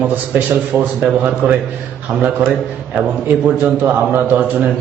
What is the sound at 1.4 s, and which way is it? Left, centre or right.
Speech, right.